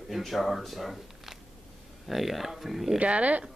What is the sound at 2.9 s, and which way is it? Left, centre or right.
Speech, right.